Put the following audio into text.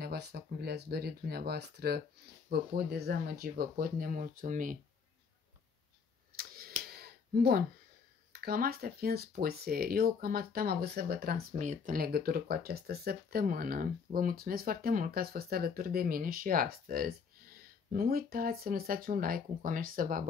Dumneavoastră sau cum vi le-ați dorit dumneavoastră, vă pot dezamăgi, vă pot nemulțumi. Bun, cam astea fiind spuse, eu cam atât am avut să vă transmit în legătură cu această săptămână. Vă mulțumesc foarte mult că ați fost alături de mine și astăzi. Nu uitați să-mi lăsați un like, un coment și să vă abonați.